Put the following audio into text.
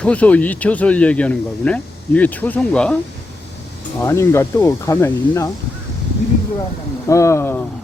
초소, 이 초소를 얘기하는가 보네? 이게 초소인가? 아닌가? 또 가면 있나? 이리 들어간다는 거야. 어.